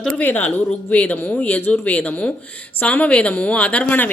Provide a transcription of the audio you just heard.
చతుర్వేదాలు ఋగ్వేదము, యజుర్వేదము, సామవేదము, Atharvana.